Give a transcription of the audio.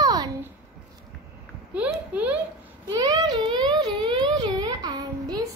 And this.